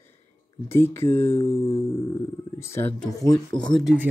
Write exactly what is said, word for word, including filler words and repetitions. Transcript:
Dès que ça re- redevient.